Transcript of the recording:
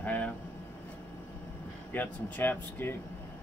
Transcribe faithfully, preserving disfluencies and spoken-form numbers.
Have got some chapstick.